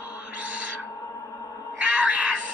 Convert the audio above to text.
No, yes.